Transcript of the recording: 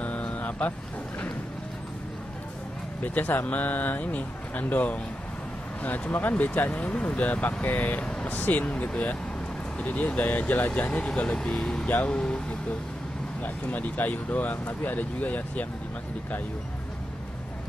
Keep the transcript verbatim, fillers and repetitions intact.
Apa? Beca sama ini andong. Nah, cuma kan becanya ini udah pakai mesin gitu ya. Jadi dia daya jelajahnya juga lebih jauh gitu. Nggak cuma di kayuh doang, tapi ada juga ya yang di, masih di kayu.